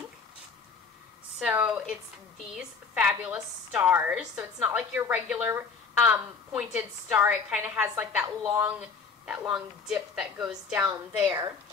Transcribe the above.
So it's these fabulous stars. So it's not like your regular pointed star. It kind of has like that long dip that goes down there.